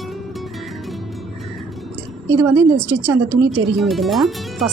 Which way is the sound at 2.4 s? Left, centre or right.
Centre.